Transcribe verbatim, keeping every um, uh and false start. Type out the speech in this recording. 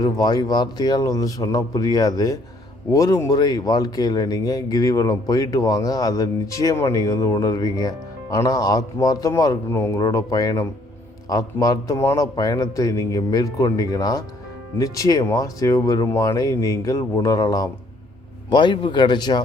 வாய் வார்த்தையால் வந்து சொன்னால் புரியாது. ஒரு முறை வாழ்க்கையில் நீங்கள் கிரிவலம் போயிட்டு வாங்க, அதை நிச்சயமாக நீங்கள் வந்து உணர்வீங்க. ஆனால் ஆத்மார்த்தமாக இருக்கணும் உங்களோட பயணம். ஆத்மார்த்தமான பயணத்தை நீங்கள் மேற்கொண்டீங்கன்னா நிச்சயமாக சிவபெருமானை நீங்கள் உணரலாம். வாய்ப்பு கிடைச்சா.